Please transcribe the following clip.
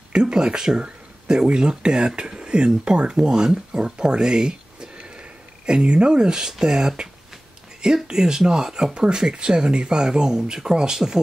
duplexer that we looked at in part 1, or part A, and you notice that it is not a perfect 75 ohms across the full